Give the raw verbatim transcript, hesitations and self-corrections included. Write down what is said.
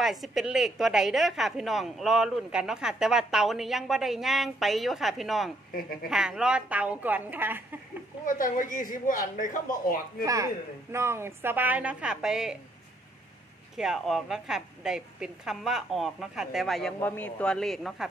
ว่าสิเป็นเลขตัวใดเด้อค่ะ พี่น้องรอลุ้นกันเนาะค่ะ แต่ว่าเตานี่ยังบ่ได้ย่างไปอยู่ค่ะ พี่น้องค่ะรอเตาก่อนค่ะ กูว่าตั้งว่ายี่สิบกว่าอันเลยเข้ามาออกเงิน ค่ะ นี่เลย น้องสบายเนาะค่ะ ไปเขี่ยออกแล้วค่ะ ได้เป็นคำว่าออกเนาะค่ะ แต่ว่ายังบ่มีตัวเลขเนาะค่ะ